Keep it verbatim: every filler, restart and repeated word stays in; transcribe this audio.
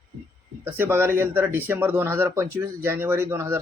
तसे बघायला गेलं तर डिसेंबर दोन हजार पंचवीस, जानेवारी दोन हजार.